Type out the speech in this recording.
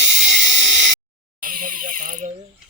আমি খালি যা কাজ হবে।